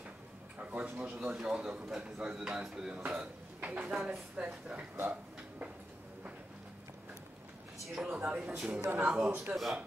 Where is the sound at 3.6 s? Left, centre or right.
Right.